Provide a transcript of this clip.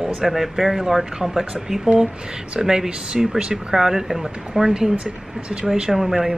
And a very large complex of people, so it may be super, super crowded, and with the quarantine situation, we may not even